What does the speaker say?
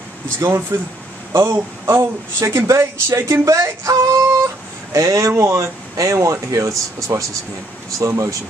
He's going for the, oh, oh, shake and bake, shake and bake, oh! And one, and one. Here, let's watch this again. Slow motion.